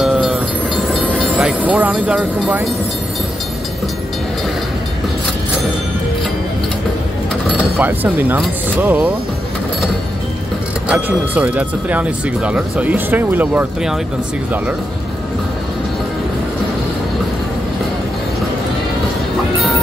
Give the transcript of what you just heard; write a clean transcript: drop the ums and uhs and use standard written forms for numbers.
Like $400 combined. 579, so actually, sorry, that's a $306. So each train will award $306.